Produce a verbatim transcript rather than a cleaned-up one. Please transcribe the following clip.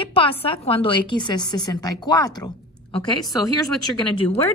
¿Qué pasa cuando X es sesenta y cuatro? Okay, so here's what you're gonna do. Where